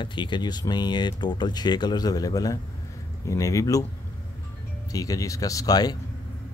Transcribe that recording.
ठीक है जी, उसमें ये total 6 colours available हैं। ये नेवी ब्लू, ठीक है जी, इसका स्काई।